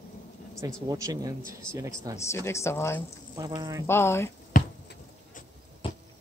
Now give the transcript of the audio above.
Thanks for watching and see you next time. See you next time. Bye bye. Bye.